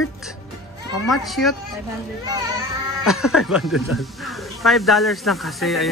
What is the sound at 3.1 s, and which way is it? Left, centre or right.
Speech, centre.